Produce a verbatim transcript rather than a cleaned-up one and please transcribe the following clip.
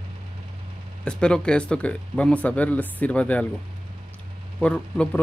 Espero que esto que vamos a ver les sirva de algo. Por lo pronto.